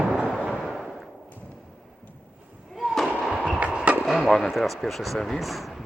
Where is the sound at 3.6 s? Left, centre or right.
Right.